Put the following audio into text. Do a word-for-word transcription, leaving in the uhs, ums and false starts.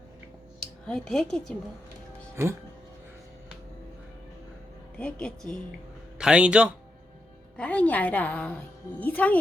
아이, 됐겠지 뭐. 응? 됐겠지. 다행이죠? 다행이 아니라 이상해.